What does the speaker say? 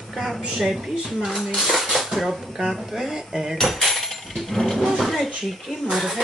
Przepismamy.pl. Kotleciki.